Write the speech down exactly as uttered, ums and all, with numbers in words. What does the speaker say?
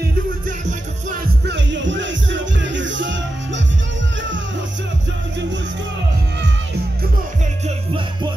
You would die like a flashback. Hey, yo, lace up, niggas, son. Let's go. What's up, Jersey? What's good? Come on. A K Black Buck.